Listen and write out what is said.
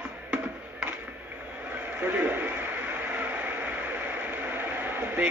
30 love. The big